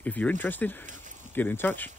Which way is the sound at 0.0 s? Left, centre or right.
Left.